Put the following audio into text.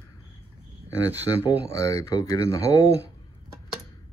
And it's simple. I poke it in the hole.